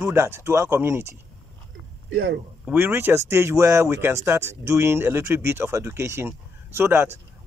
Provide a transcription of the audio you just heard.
Do that to our community. We reach a stage where we can start doing a little bit of education so that.